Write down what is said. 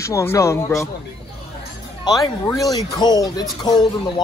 Schlong dong, bro. I'm really cold. It's cold in the